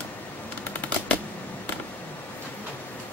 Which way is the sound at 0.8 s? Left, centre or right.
Left.